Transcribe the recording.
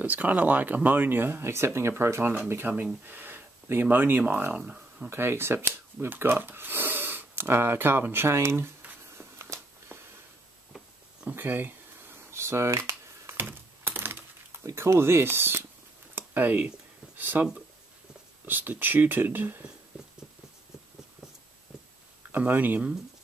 It's kind of like ammonia accepting a proton and becoming the ammonium ion, okay, except we've got a carbon chain. Okay, so we call this a substituted ammonium.